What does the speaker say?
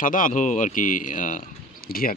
সাদা আধো আর কি ঘিয়া।